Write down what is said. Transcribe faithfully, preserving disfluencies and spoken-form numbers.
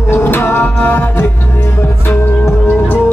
Один.